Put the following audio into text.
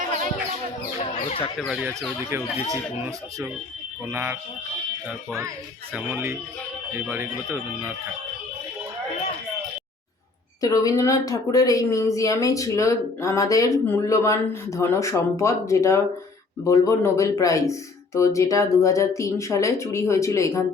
আরও চারটে বাড়ি আছে ওইদিকে, উদীচী, পুনশ্চ, কোণার্ক, তারপর শ্যামলী, এই বাড়িগুলোতে রবীন্দ্রনাথ থাকতেন। তো রবীন্দ্রনাথ ঠাকুরের এই মিউজিয়ামেই ছিল আমাদের মূল্যবান ধন সম্পদ, যেটা বলবো নোবেল প্রাইজ, তো যেটা 2003 সালে চুরি হয়েছিল এখান।